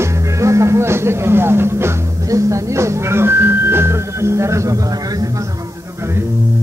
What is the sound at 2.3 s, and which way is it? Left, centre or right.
Speech, right.